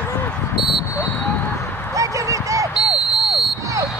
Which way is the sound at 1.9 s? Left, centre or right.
Right.